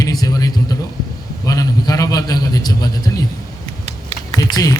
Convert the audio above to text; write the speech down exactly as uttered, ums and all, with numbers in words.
ఎవరైతే ఉంటారో వాళ్ళను వికారాబాద్ దాకా తెచ్చే బాధ్యత నీది. తెచ్చి.